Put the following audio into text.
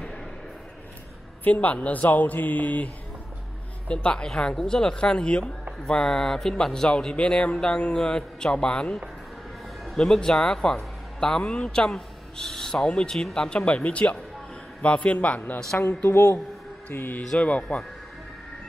Phiên bản dầu thì hiện tại hàng cũng rất là khan hiếm, và phiên bản dầu thì bên em đang chào bán với mức giá khoảng 869 870 triệu, và phiên bản xăng turbo thì rơi vào khoảng